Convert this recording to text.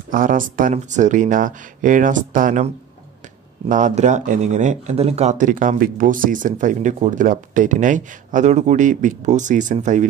ആറാം സ്ഥാനം സെറീന, ഏഴാം സ്ഥാനം നാദ്ര എന്നിങ്ങനെ. എന്തായാലും കാത്തിരിക്കാം big boss season 5-ന്റെ കൂടുതൽ അപ്ഡേറ്റിനായി. അതോടുകൂടി big boss season 5.